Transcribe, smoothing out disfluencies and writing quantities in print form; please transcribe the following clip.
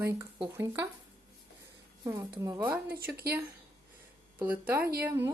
Маленька кухонька. От, умивальничок є, плита є.